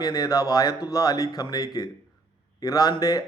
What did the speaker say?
നേതാവ് ആയത്തുള്ള അലി ഖംനയ്ക്ക് ഇറാന്റെ